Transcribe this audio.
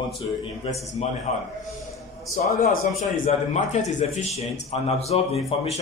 To invest his money on. So another assumption is that the market is efficient and absorbs the information.